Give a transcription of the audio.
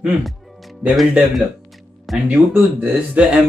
They will develop. And due to this, the